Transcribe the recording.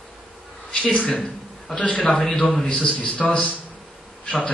Știți când? Atunci când a venit Domnul Iisus Hristos, 7